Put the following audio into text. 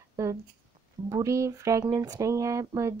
बुरी फ्रेगनेंस नहीं है।